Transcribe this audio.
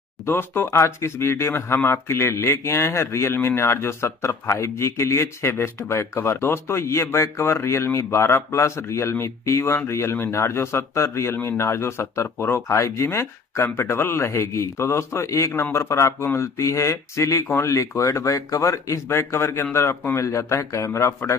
दोस्तों आज की इस वीडियो में हम आपके लिए लेके आए हैं Realme Narzo 70 5G के लिए 6 best back cover. दोस्तों ये back cover Realme 12 Plus, Realme P1, Realme Narzo 70, Realme Narzo 70 Pro 5G में कंफर्टेबल रहेगी। तो दोस्तों एक नंबर पर आपको मिलती है silicon liquid back cover. इस बैक कवर के अंदर आपको मिल जाता है कैमरा।